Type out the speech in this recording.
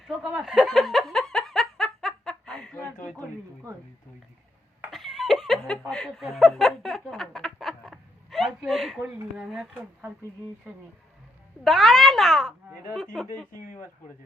দাঁড়া না। এটা তিনটেই চিংড়ি মাছ পড়েছে।